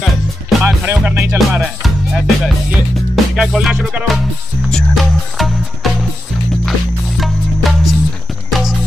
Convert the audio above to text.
हाँ, खड़े होकर नहीं चल पा रहे हैं, ऐसे गए। ये ठीक है, खोलना शुरू करो।